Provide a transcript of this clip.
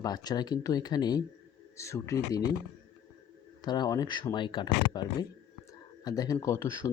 বাচ্চারা কিন্তু এখানে ছুটির দিনে তারা অনেক সময় কাটাতে পারবে। আর দেখেন কত সুন্দর।